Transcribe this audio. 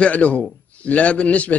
فعله لا بالنسبة.